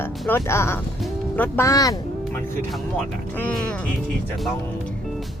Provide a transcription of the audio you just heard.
รถบ้าน มันคือทั้งหมดอะที่ อืม ที่จะต้อง